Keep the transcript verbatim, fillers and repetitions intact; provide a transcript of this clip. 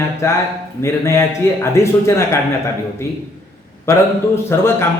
निर्णयाची अधिसूचना काढण्यात आली होती, परंतु सर्व काम.